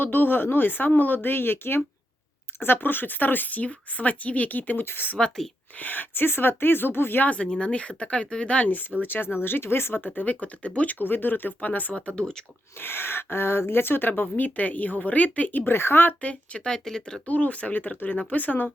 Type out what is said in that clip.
Молодого, ну і сам молодий, які запрошують старостів, сватів, які йтимуть в свати. Ці свати зобов'язані, на них така відповідальність величезна лежить: висватати, викотати бочку, видурити в пана свата дочку. Для цього треба вміти і говорити, і брехати. Читайте літературу, все в літературі написано.